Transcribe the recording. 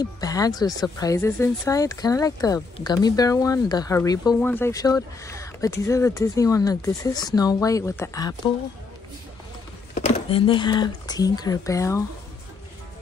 Bags with surprises inside, kind of like the gummy bear one, the Haribo ones I've showed. But these are the Disney one. Look, this is Snow White with the apple. Then they have Tinkerbell.